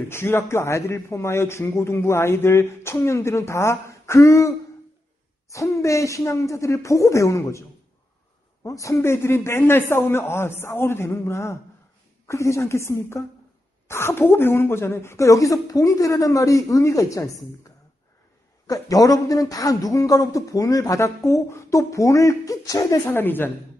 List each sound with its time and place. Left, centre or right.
0.1 s a man's voice: left
8.6 s a man's voice: left
18.7 s speech: left
21.0 s a woman's voice: left
23.0 s a woman's voice: left